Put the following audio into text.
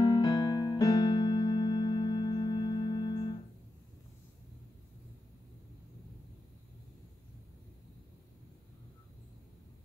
(no speech)